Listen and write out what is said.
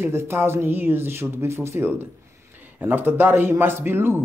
the 1,000 years should be fulfilled. And after that he must be loosed.